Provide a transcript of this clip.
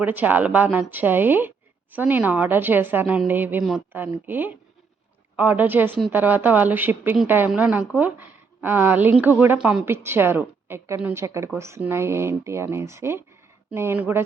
కూడా చాలా బాగా నచ్చాయి. సో నేను ఆర్డర్ చేశానండి ఇవి. మొత్తానికి ఆర్డర్ చేసిన తర్వాత వాళ్ళు షిప్పింగ్ టైంలో నాకు లింక్ కూడా పంపించారు, ఎక్కడి నుంచి ఎక్కడికి వస్తున్నాయి ఏంటి అనేసి. నేను కూడా.